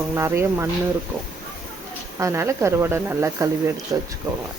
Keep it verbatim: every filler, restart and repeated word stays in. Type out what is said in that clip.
நிறைய மண் இருக்கும். அதனால் கருவாடை நல்லா கழுவி எடுத்து வச்சுக்கோங்க.